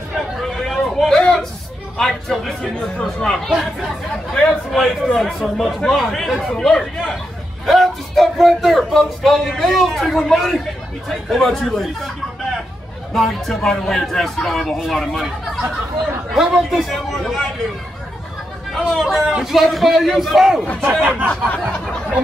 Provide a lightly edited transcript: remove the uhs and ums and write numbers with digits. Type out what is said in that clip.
That's, I can tell this isn't your first round. That's the way it's done, sir. Much obliged. Thanks for the work. That's the stuff right there, folks. Follow the bills, take your money. What about you ladies? No, I can tell by the way you're dressed, you don't have a whole lot of money. How about this? Would you like to buy a used phone?